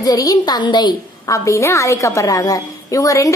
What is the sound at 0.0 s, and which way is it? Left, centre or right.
Speech, left.